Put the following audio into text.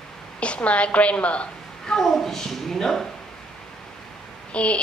It's my grandma. How old is she, do you know? He